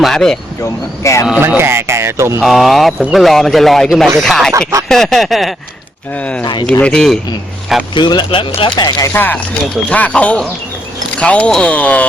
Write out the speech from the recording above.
หมาพี่ จมฮะแก่ มันแก่แก่จะจม อ๋อ ผมก็รอมันจะลอยขึ้นมาจะถ่าย เออกินเลยที่ครับ คือแล้วแต่ไงถ้าเขา